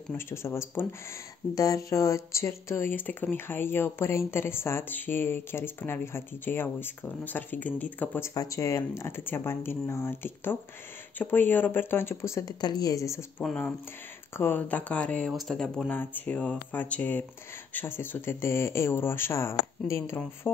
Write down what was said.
Nu știu să vă spun, dar cert este că Mihai părea interesat și chiar îi spunea lui Hatice, ia auzi că nu s-ar fi gândit că poți face atâția bani din TikTok. Și apoi Roberto a început să detalieze, să spună că dacă are 100 de abonați face 600 de euro așa dintr-un.